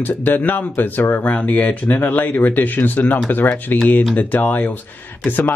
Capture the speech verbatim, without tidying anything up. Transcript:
The numbers are around the edge, and in the later editions the numbers are actually in the dials. There's some